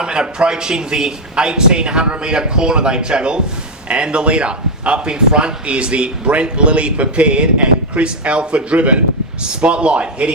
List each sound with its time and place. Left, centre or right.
0.0 s a man's voice: centre